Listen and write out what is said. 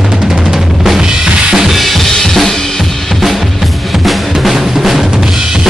(no speech)